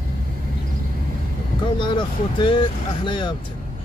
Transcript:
بقاو معنا خوتي، احنا هابطين.